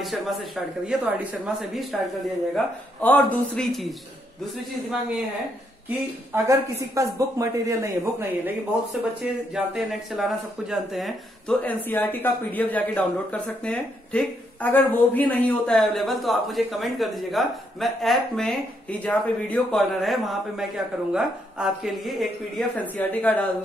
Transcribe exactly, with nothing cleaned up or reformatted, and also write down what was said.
शर्मा से स्टार्ट करिए, तो आर डी शर्मा से भी स्टार्ट कर दिया जाएगा। और दूसरी चीज दूसरी चीज दिमाग में ये है कि अगर किसी के पास बुक मटेरियल नहीं है, बुक नहीं है, लेकिन बहुत से बच्चे जानते हैं नेट चलाना, सब कुछ जानते हैं, तो एनसीईआरटी का पीडीएफ जाके डाउनलोड कर सकते हैं, ठीक। अगर वो भी नहीं होता है अवेलेबल तो आप मुझे कमेंट कर दीजिएगा, मैं ऐप में ही जहां पे वीडियो कॉर्नर है वहां पे मैं क्या करूंगा, आपके लिए एक पीडीएफ एनसीईआरटी का डाल।